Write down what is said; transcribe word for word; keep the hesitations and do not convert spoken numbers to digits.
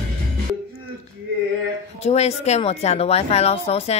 就会 scan 我家的 WiFi 咯。So 现在。